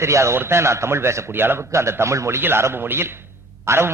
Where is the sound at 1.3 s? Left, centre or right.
Right.